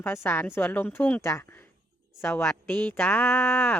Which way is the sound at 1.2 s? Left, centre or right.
Left.